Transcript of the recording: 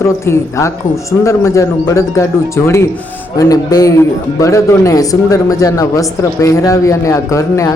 વસ્ત્રોથી આખું સુંદર મજાનું બળદગાડું જોડી અને બે બળદોને સુંદર મજાના વસ્ત્ર પહેરાવી અને આ ઘરને.